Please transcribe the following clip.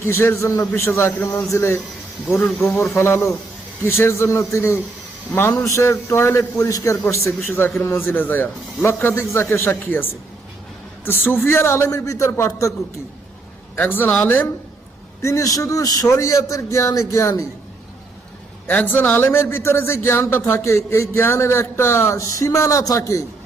কিসের জন্য বিশ্ব জাকির মঞ্জিলে গরুর গোবর ফেলালো? কিসের জন্য তিনি মানুষের টয়লেট পরিষ্কার করছে বিশ্ব জাকির মঞ্জিলে যায়? লক্ষাধিক জাকের সাক্ষী আছে। তো সুফি আর আলেমের ভিতর পার্থক্য কি? একজন আলেম তিনি শুধু শরীয়তের জ্ঞানে জ্ঞানী। একজন আলেমের ভিতরে যে জ্ঞানটা থাকে, এই জ্ঞানের একটা সীমানা থাকে।